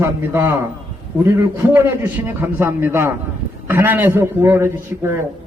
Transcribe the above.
감사합니다. 우리를 구원해 주시니 감사합니다. 가난해서 구원해 주시고.